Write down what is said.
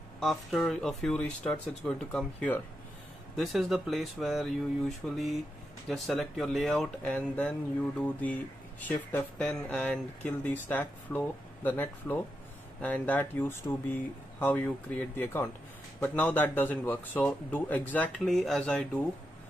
After a few restarts, it's going to come here. This is the place where you usually just select your layout and then you do the Shift F10 and kill the stack flow, the net flow, and that used to be how you create the account. But now that doesn't work. So do exactly as I do.